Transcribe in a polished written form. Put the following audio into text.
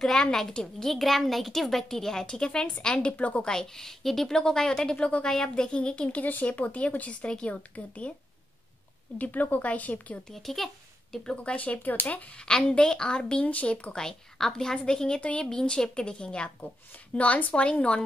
Gram negative, ये gram negative bacteria है, ठीक है friends. And diplococci, ये डिप्लोकोकाई होता है। डिप्लोकोकाई आप देखेंगे कि इनकी जो शेप होती है कुछ इस तरह की होती है, डिप्लोकोकाई शेप की होती है, ठीक है, डिप्लोकोकाई शेप के होते हैं। And they are bean shape cocci. आप ध्यान से देखेंगे तो ये बीन शेप के दिखेंगे आपको। Non sporing non